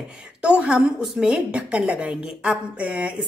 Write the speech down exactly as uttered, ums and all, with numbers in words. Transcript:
तो हम उसमें ढक्कन लगाएंगे। आप इस।